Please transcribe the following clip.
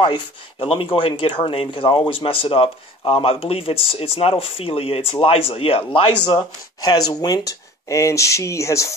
Wife, and let me go ahead and get her name because I always mess it up. I believe it's not Ophelia, it's Liza. Yeah, Liza has went and she has